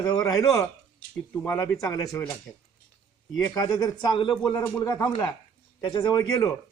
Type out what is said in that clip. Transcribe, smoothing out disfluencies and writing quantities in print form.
जवळ राहिलो की तुम्हाला बी चांगल्या सवय लागतात. एखादं जर चांगलं बोलणारा मुलगा थांबला, त्याच्याजवळ गेलो.